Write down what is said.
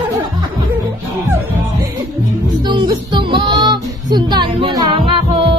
Gustong gusto mo, sundan mo lang ako.